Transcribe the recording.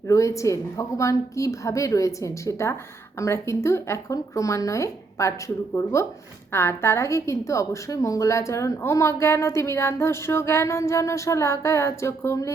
রয়েছেন, ভগবান কিভাবে রয়েছেন সেটা আমরা কিন্তু এখন ক্রমান্বয়ে পাঠ শুরু করব। আর তার আগে কিন্তু অবশ্যই মঙ্গলাচরণ। ওম অজ্ঞানতিমিরান্ধস্য জ্ঞানঞ্জনশলাকয়া চক্ষুম।